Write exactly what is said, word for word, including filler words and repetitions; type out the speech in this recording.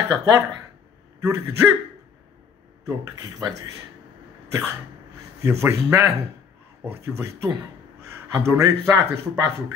का quarter, duty की jeep, दो टके की वर्दी। देखो, ये वही मैं हूं और ये वही तुम हो। हम दोनों एक साथ इस फुटपाथ से उठे।